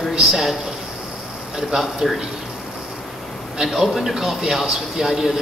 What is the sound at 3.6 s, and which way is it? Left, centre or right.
Speech, centre.